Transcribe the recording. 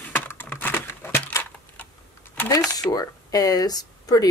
This short is pretty